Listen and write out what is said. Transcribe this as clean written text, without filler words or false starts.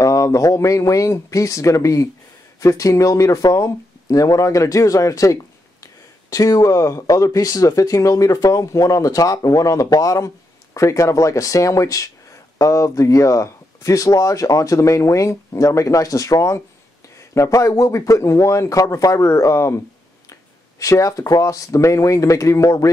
The whole main wing piece is going to be 15 millimeter foam. And then what I'm going to do is I'm going to take two other pieces of 15 millimeter foam, one on the top and one on the bottom, create kind of like a sandwich of the fuselage onto the main wing. That'll make it nice and strong. And I probably will be putting one carbon fiber shaft across the main wing to make it even more